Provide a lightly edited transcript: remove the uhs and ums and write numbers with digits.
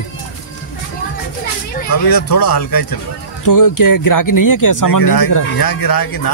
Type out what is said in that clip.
अभी तो थोड़ा हल्का ही चल रहा है। तो क्या ग्राहकी नहीं है, क्या सामान नहीं बिक रहा है? यहाँ ग्राहकी ना।